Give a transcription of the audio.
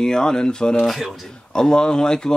على الفلاح. Killed him. الله أكبر.